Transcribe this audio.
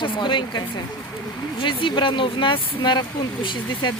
Скринька це. Вже зібрано в нас на рахунку 60.